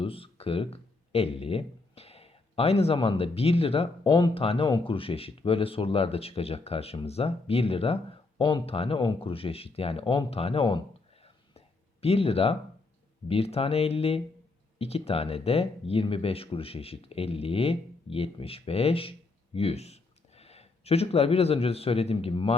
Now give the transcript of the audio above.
30, 40, 50. Aynı zamanda 1 lira 10 tane 10 kuruş eşit. Böyle sorular da çıkacak karşımıza. 1 lira 10 tane 10 kuruş eşit. Yani 10 tane 10. 1 lira 1 tane 50, 2 tane de 25 kuruş eşit. 50, 75, 100. Çocuklar, biraz önce söylediğim gibi.